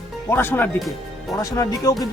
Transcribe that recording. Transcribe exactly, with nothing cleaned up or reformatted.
পড়াশোনার দিকে পড়াশোনার দিকেও কিন্তু।